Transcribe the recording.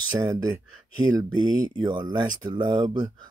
Said he'll be your last love.